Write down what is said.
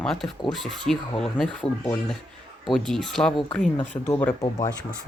Мати в курсі всіх головних футбольних подій. Слава Україні! На все добре, побачимося.